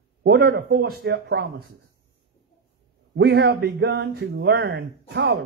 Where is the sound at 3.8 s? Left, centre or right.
Right.